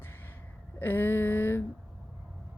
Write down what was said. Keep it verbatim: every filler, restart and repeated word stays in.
Yy,